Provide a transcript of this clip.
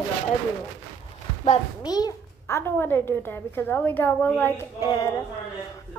Everyone. But me, I don't want to do that because I only got one like and.